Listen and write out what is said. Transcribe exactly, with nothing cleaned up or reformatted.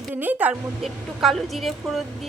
নেই, তার মধ্যে একটু কালো জিরে ফোড়ন দিয়ে।